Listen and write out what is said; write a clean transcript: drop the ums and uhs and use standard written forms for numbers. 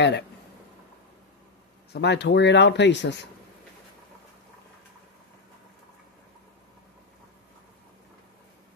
At it. Somebody tore it all to pieces.